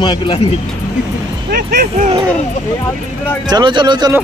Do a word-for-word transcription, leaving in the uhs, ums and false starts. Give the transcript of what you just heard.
पिलाने। चलो चलो चलो।